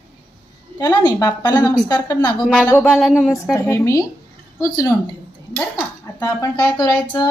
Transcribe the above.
त्याला नाही, बाप्पाला नमस्कार कर, नागोबाला. नागोबाला नमस्कार. आता हे मी उचलून ठेवते बरं का. आता आपण काय करायचं?